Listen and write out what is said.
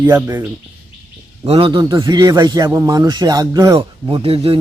গণতন্ত্র ফিরিয়ে পাইছে এবং মানুষের আগ্রহ ভোটের জন্য।